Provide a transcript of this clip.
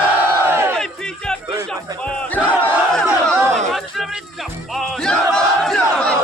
BJP জিন্দাবাদ। জিন্দাবাদ।